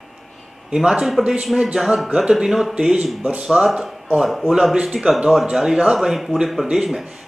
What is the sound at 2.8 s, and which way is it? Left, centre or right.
Speech, right.